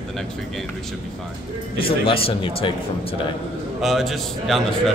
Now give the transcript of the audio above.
The next few games, we should be fine. What's the lesson you take from today? Just down the stretch.